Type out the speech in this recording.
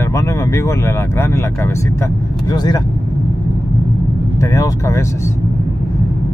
Hermano y mi amigo, el alacrán en la cabecita. Mira, tenía dos cabezas.